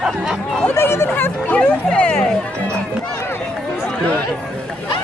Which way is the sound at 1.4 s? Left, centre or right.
Centre.